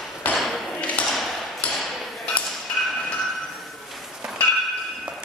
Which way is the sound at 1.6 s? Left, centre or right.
Centre.